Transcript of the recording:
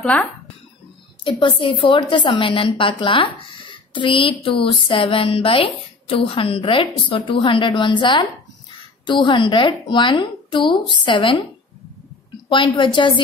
பார்க்கலாம். இப்போ fourth some என்னன்னு பார்க்கலாம். 327 by 200. So 200 ones are 200, 1 2 7, point வச்சா.